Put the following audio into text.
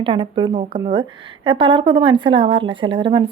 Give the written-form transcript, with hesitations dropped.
എപ്പോഴും നോക്കുന്നത്. പലർക്കും അത് മനസ്സിലാവാറില്ല. ചിലവർ.